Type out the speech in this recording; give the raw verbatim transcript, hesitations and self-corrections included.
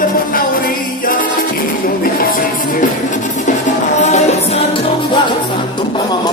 Por la orilla y no me quisiste. Ay, Sandunga, Sandunga, mamá.